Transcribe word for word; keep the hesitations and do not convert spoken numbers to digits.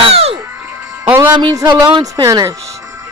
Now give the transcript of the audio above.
Hola means hello in Spanish.